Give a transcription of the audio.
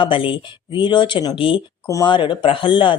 మహాబలి విరోచనుడి కుమారుడు ప్రహ్లాదుడు.